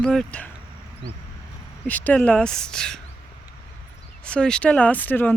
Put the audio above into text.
But ಇಷ್ಟೇ last. So ಇಷ್ಟೇ last ಇರುವಂಥ.